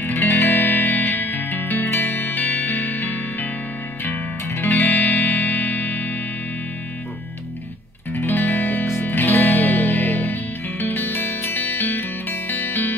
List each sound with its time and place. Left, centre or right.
0.0 s music: left
8.1 s music: left